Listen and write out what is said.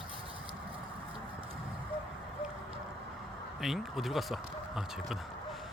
엥? 어디로 갔어? 아, 저기 있구나.